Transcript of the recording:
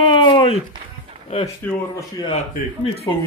Esti orvosi játék. Mit fogunk?